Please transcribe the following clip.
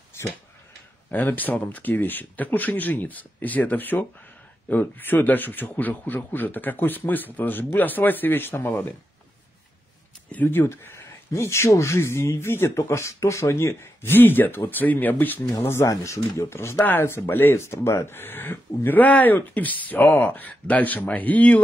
Все. А я написал там такие вещи. Так лучше не жениться. Если это все, все дальше все хуже, хуже, хуже, то какой смысл? Тогда же оставайся вечно молодым. Люди вот ничего в жизни не видят, только то, что они видят вот своими обычными глазами, что люди вот рождаются, болеют, страдают, умирают, и все. Дальше могила.